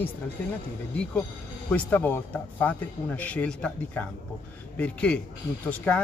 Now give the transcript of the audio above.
Alternative, dico questa volta fate una scelta di campo, perché in Toscana.